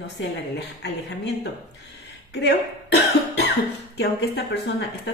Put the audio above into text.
No sea el alejamiento. Creo que aunque esta persona está